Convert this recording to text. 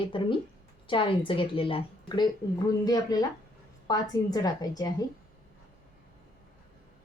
तर मी 4 इंच घेतलेलं आहे. इकडे रुंदी आपल्याला 5 इंच टाकायची आहे.